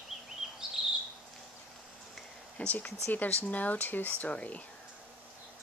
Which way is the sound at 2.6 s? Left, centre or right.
Left.